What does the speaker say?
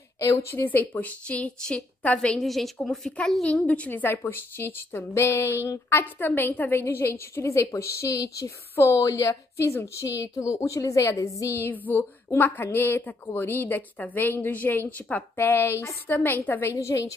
Eu utilizei post-it, tá vendo, gente, como fica lindo utilizar post-it também. Aqui também, tá vendo, gente, utilizei post-it, folha, fiz um título, utilizei adesivo, uma caneta colorida aqui, tá vendo, gente, papéis. Aqui também, tá vendo, gente,